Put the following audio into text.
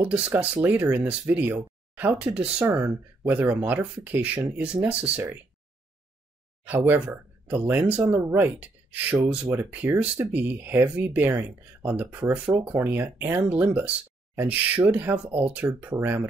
We'll discuss later in this video how to discern whether a modification is necessary. However, the lens on the right shows what appears to be heavy bearing on the peripheral cornea and limbus and should have altered parameters.